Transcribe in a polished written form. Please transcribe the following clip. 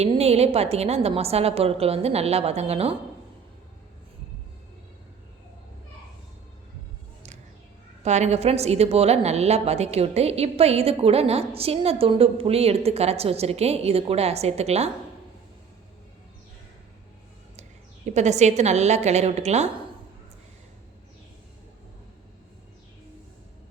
எண்ணெயிலே பார்த்திங்கன்னா இந்த மசாலா பொருட்கள் வந்து நல்லா வதங்கணும். பாருங்கள் ஃப்ரெண்ட்ஸ், இது போல் நல்லா வதக்கி விட்டு இப்போ இது கூட நான் சின்ன துண்டு புளி எடுத்து கரைச்சி வச்சுருக்கேன், இது கூட சேர்த்துக்கலாம். இப்போ இதை சேர்த்து நல்லா கிளறி விட்டுக்கலாம்.